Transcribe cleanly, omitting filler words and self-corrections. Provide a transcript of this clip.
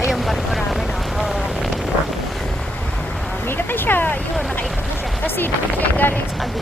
Yung barko namin, oh. Umikot na siya. Yun, nakaikot na siya. Kasi doon siya galing sa kabila.